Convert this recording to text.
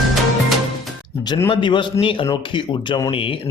જન્મદિવસની અનોખી ઉજવણી.